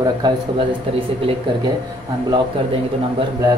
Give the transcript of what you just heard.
रखा है, उसको बस इस तरीके से क्लिक करके अनब्लॉक कर देंगे तो नंबर ब्लैक।